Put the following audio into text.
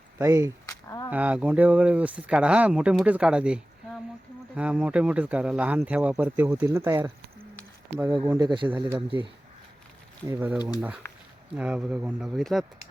ताई, हा गोंडे वगैरे व्यवस्थित काढा. हा, मोठे मोठेच काढा ते. हा, मोठे मोठे. हा, मोठे मोठेच काढा, लहान ठेवा, परत ते होतील ना तयार. बघा गोंडे कसे झालेत आमचे. हे बघा गोंडा, हा बघा गोंडा, बघितलात?